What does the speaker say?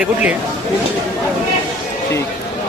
कुठली आहे? ठीक.